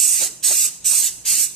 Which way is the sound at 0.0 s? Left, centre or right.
Centre.